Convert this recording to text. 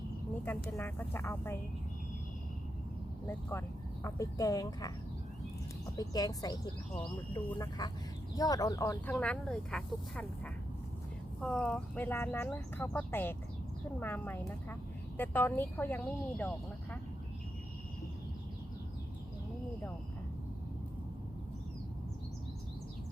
นี่กัญจนาก็จะเอาไป นึกก่อน เอาไปแกงค่ะ เอาไปแกงใส่เห็ดหอมดูนะคะ ยอดอ่อนๆทั้งนั้นเลยค่ะ ทุกท่านค่ะ พอเวลานั้นเขาก็แตกขึ้นมาใหม่นะคะ แต่ตอนนี้เขายังไม่มีดอกนะคะ ยังไม่มีดอกค่ะ